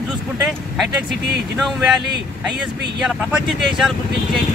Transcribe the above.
చూసుకుంటే Hitech City, Genome Valley, ISB ఇవాళ ప్రపంచ దేశాలు గుర్తించే.